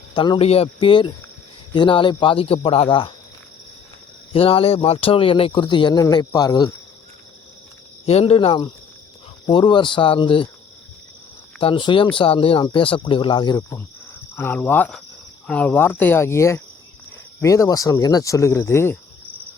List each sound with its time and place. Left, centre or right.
0.1 s speech: centre
4.3 s speech: left
8.0 s speech: left
11.6 s speech: centre